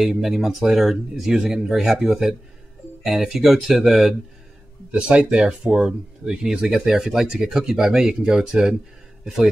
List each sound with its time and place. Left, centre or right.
0.0 s speech: centre
4.9 s speech: centre